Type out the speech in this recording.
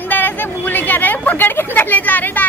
अंदर ऐसे मुंह लेके आ रहे हैं, पकड़ के अंदर ले जा रहे हैं।